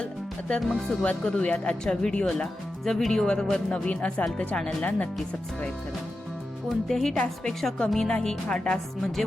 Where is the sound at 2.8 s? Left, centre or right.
Centre; by 5.7 s left.